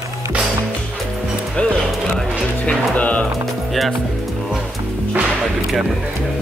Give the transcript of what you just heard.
You change the... Yes. My good camera.